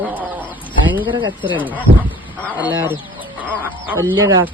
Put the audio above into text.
ഭയങ്കര കച്ചറയാണ് എല്ലാരും. വലിയ.